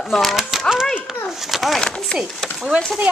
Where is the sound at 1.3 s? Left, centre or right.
Centre.